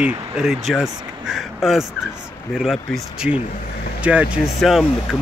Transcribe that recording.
Regească. Astăzi merg la piscină, ceea ce înseamnă că